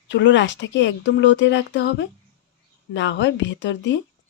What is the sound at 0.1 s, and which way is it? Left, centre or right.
Speech, left.